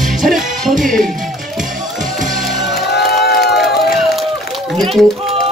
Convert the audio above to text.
차렷 경례. 이게 또.